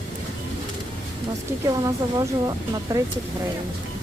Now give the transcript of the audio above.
Наскільки вона заважила? На 30 гривень.